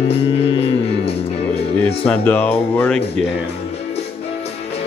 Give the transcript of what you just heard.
It's not over again.